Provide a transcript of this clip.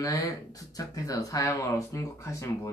투척해서 사형으로 순국하신 분.